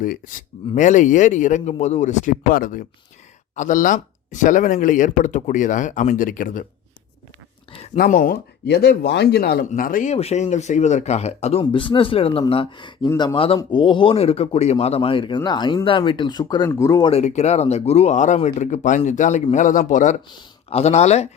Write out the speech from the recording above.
மேலே ஏறி இறங்கும்போது ஒரு ஸ்லிப்பாகிறது, அதெல்லாம் செலவினங்களை ஏற்படுத்தக்கூடியதாக அமைந்திருக்கிறது. நம்ம எதை வாங்கினாலும் நிறைய விஷயங்கள் செய்வதற்காக, அதுவும் பிஸ்னஸில் இருந்தோம்னா இந்த மாதம் ஓஹோன்னு இருக்கக்கூடிய மாதமாக இருக்கிறதுனா 5ஆம் வீட்டில் சுக்கிரன் குருவோடு இருக்கிறார். அந்த குரு 6ஆம் வீட்டிற்கு 15 நாளைக்கு மேலே தான் போகிறார். அதனால்